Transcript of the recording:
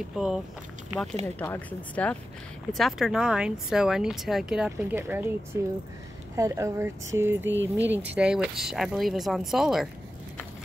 People walking their dogs and stuff. It's after 9, so I need to get up and get ready to head over to the meeting today, which I believe is on solar.